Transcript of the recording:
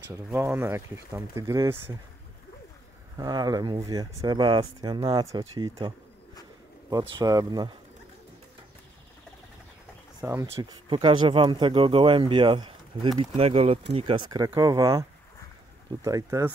Czerwone, jakieś tam tygrysy. Ale mówię, Sebastian, na co ci to potrzebne? Samczyk. Pokażę wam tego gołębia, wybitnego lotnika z Krakowa. Tutaj też.